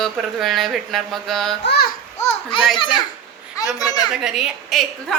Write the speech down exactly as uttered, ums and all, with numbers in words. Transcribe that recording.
परत वेळ नाही भेटणार. मग अ, जायचं नम्रताच्या घरी. ए, तू थांब.